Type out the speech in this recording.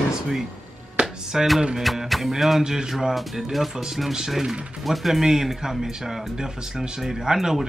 This week. Say look, man, Eminem just dropped The Death of Slim Shady. What that mean in the comments, y'all? The Death of Slim Shady. I know what